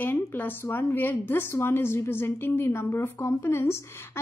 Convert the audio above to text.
n plus 1, where this one is representing the number of components.